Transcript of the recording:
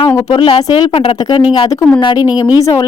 உங்கள் பொருளை சேல் பண்ணுறதுக்கு நீங்கள் அதுக்கு முன்னாடி நீங்கள் மீஷோவில்